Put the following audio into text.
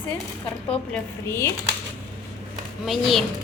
Картопля фрі. Мені.